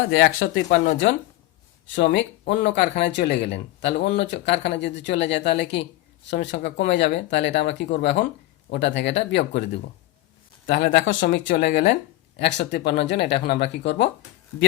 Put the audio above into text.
যে 153 জন শ্রমিক অন্য কারখানায় চলে গেলেন, তাহলে অন্য কারখানায় যদি চলে যায় তাহলে কি শ্রমিক সংখ্যা কমে যাবে। তাহলে এটা আমরা কি করবো এখন, ওটা থেকে এটা বিয়োগ করে দেব। তাহলে দেখো শ্রমিক চলে গেলেন 153 জন, এটা এখন আমরা কি করব?